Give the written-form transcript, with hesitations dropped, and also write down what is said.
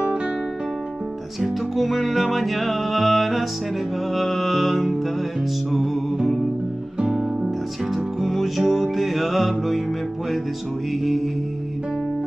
Tan cierto como en la mañana se levanta el sol, tan cierto como yo te hablo y me puedes oír.